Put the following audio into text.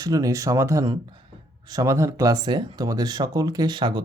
অনুশীলনীর সমাধান ক্লাসে তোমাদের সকলকে স্বাগত।